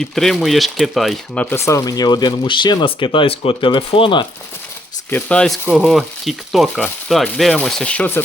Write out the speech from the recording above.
Підтримуєш Китай. Написав мені один мужчина з китайського телефона, з китайського Тіктока. Так, дивимося, що це.